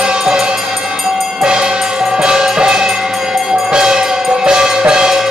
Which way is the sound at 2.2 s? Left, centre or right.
Centre.